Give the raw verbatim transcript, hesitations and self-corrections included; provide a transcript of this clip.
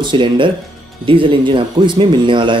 Cylinder diesel engine आपको इसमें मिलने वाला है।